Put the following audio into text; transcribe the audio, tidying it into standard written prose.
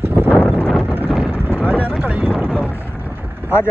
आ जाए ना कढ़ाई।